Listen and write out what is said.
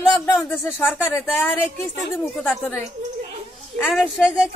Lockdown দিছে সরকারে, তাই আর এই কিস্তি দিব কোথা তোরে? সেই যে।